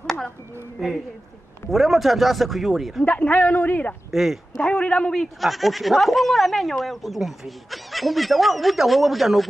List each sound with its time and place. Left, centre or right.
0.0 s a sound: centre
0.8 s speech: centre
3.1 s a man's voice: left
4.1 s speech: centre
4.6 s a man's voice: centre
5.4 s speech: centre